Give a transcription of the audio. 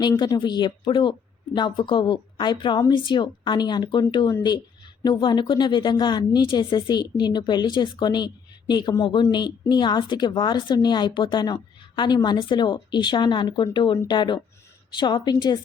ఇంకా నువ్వు ఎప్పుడూ నవ్వుకోవు, I promise you అని అనుకుంటూ ఉంది. నువ్వు అనుకున్న విధంగా అన్నీ చేసేసి నిన్ను పెళ్లి చేసుకొని నీకు మొగుణ్ణి, నీ ఆస్తికి వారసుణ్ణి అయిపోతాను అని మనసులో ఇషాన్ అనుకుంటూ ఉంటాడు. షాపింగ్.